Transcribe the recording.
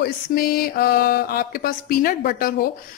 इसमें आपके पास peanut butter हो।